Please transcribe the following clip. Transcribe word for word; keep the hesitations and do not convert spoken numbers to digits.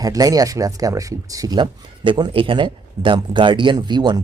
হেডলাইনই আসলে আজকে আমরা শিখলাম। দেখুন, এখানে the Guardian V one.